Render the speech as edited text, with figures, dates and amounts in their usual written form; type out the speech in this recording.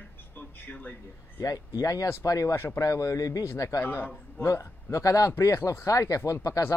Что человек. Я не оспариваю ваше право любить, но когда он приехал в Харьков, он показал.